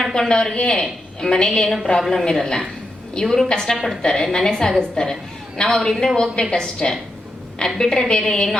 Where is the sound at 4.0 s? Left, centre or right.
Centre.